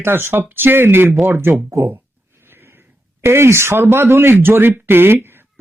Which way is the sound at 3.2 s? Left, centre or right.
Right.